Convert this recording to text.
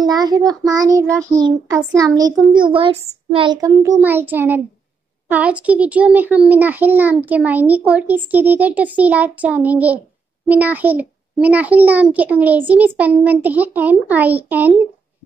बिस्मिल्लाहिर्रहमानिर्रहीम। अस्सलाम वालेकुम viewers, welcome to my channel. आज की वीडियो में हम मिनाहिल नाम के मायने और इसकी दीगर तफसीलात जानेंगे। मिनाहिल, मिनाहिल नाम के अंग्रेज़ी में स्पेलिंग बनते हैं MINAHIL।